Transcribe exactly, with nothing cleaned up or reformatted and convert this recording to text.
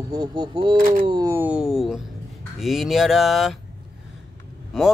Huhuhu. Ini ada.